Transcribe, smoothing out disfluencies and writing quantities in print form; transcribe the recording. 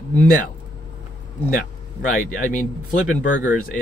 No. No. Right. I mean, flipping burgers